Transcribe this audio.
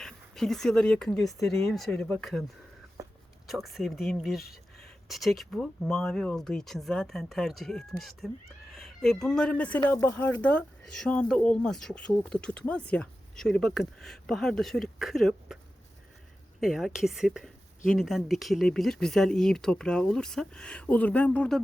Filisyaları yakın göstereyim. Şöyle bakın. Çok sevdiğim bir çiçek bu. Mavi olduğu için zaten tercih etmiştim. Bunları mesela baharda şu anda olmaz. Çok soğukta tutmaz ya. Şöyle bakın. Baharda şöyle kırıp veya kesip yeniden dikilebilir. Güzel iyi bir toprağı olursa olur. Ben burada